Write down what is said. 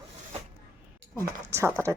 ছাতাটা।